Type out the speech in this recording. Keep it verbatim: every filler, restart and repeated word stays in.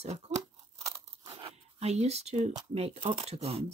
Circle. I used to make octagons.